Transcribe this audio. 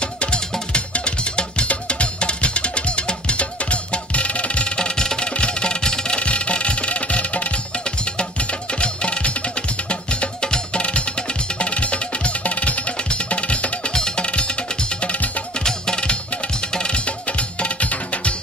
(no speech)